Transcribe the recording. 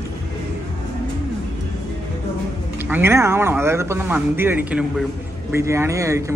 അങ്ങനെ ആവണം. അതായത് ഇപ്പം മന്തി കഴിക്കുമ്പോഴും ബിരിയാണി കഴിക്കുമ്പോഴും.